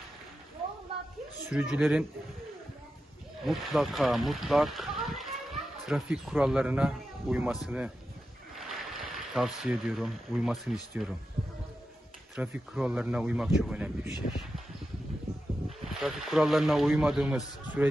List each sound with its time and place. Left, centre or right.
1.5 s speech: centre
3.4 s speech: centre
12.4 s speech: centre
15.8 s speech: centre